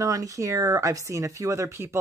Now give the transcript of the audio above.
On here, I've seen a few other people.